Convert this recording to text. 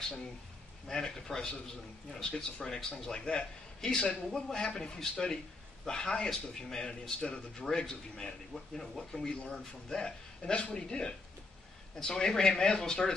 And manic depressives and schizophrenics, things like that. He said, well, what would happen if you study the highest of humanity instead of the dregs of humanity? What can we learn from that? And that's what he did. And so Abraham Maslow started